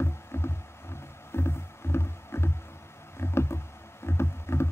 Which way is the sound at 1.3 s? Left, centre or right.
Left.